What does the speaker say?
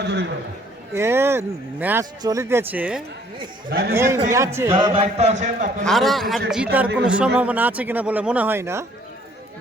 এ match চলিতেছে, এই ম্যাচে হারা আর জিতার কোনো সম্ভাবনা আছে কিনা বলে মনে হয় না।